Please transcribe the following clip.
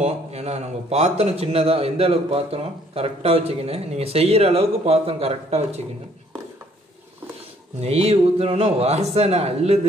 ஏன்னா நம்ம பாத்திரம் சின்னதாக, எந்த அளவுக்கு பாத்திரம் கரெக்டாக வச்சுக்கணும். நீங்கள் செய்கிற அளவுக்கு பாத்திரம் கரெக்டாக வச்சுக்கணும். நெய் ஊற்றணுன்னா வாசனை அள்ளுது.